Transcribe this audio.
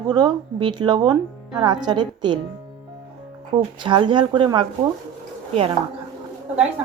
গুঁড়ো, বিট লবণ আর আচারের তেল। খুব ঝাল ঝাল করে মাখবো পেয়ারা মাখা। তো গাইস।